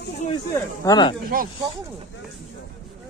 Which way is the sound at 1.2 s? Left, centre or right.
Right.